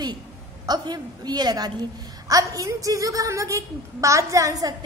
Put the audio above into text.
और फिर ये लगा दिए। अब इन चीजों का हम लोग एक बात जान सकते।